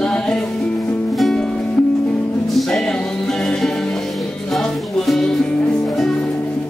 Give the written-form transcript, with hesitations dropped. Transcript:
Say I'm a man of the world.